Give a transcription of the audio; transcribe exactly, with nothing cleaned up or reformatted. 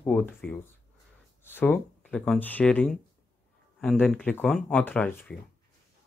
Both views. So click on sharing and then click on authorized view.